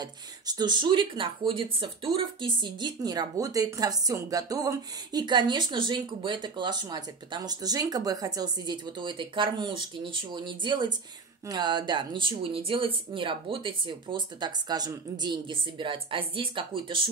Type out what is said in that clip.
Что Шурик находится в Туровке, сидит, не работает, на всем готовом. И, конечно, Женьку Б это колошматит, потому что Женька Б хотел сидеть вот у этой кормушки, ничего не делать, да, ничего не делать, не работать, просто, так скажем, деньги собирать. А здесь какой-то